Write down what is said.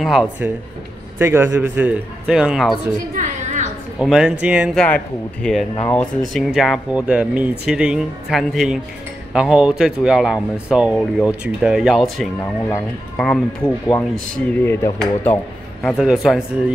很好吃，这个是不是？这个很好吃。很好吃。我们今天在莆田，然后是新加坡的米其林餐厅，然后最主要啦，我们受旅游局的邀请，然后让帮他们曝光一系列的活动。那这个算是。